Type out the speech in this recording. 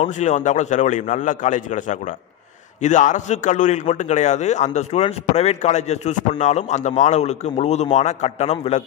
Counselling வந்தால் கூட செலவழியும், நல்ல காலேஜ் கிடைச்சா கூட. இது அரசு கல்லூரிகளுக்கு மட்டும் கிடையாது. அந்த ஸ்டூடெண்ட்ஸ் ப்ரைவேட் காலேஜை சூஸ் பண்ணாலும் அந்த மாணவர்களுக்கு முழுவதுமான கட்டணம் விலக்கு.